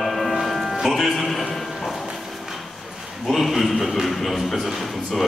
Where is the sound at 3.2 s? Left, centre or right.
Centre.